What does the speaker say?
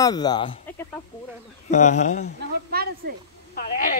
Nada. Es que está oscuro. Ajá. Mejor párese. A ver.